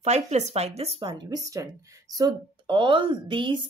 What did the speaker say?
5 plus 5, this value is 10. So all these